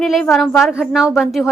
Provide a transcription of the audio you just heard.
લઈ વારંવાર ઘટનાઓ બનતી હોય.